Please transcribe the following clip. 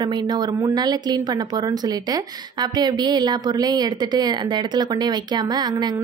இன்னும் ஒரு 3 நாளில் க்ளீன் பண்ண போகிறோன்னு சொல்லிட்டு அப்படியே அப்படியே எல்லா பொருளையும் எடுத்துகிட்டு அந்த இடத்துல கொண்டே வைக்காமல் அங்கே.